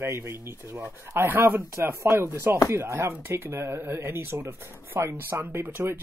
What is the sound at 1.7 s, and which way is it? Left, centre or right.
Speech, right.